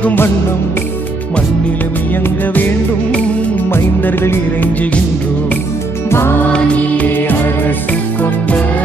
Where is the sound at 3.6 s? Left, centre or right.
Left.